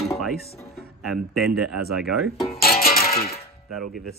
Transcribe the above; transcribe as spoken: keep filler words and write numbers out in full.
In place and bend it as I go. I think that'll give us